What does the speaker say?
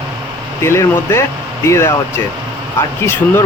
তেলের মধ্যে দিয়ে দেওয়া হচ্ছে। আর কি সুন্দর।